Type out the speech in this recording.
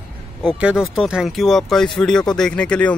Okay दोस्तों, thank you आपका इस वीडियो को देखने के लिए।